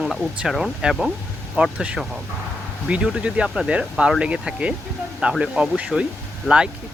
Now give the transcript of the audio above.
উচ্চারণ এবং অর্থসহ। ভিডিওটি যদি আপনাদের ভালো লেগে থাকে তাহলে অবশ্যই লাইক।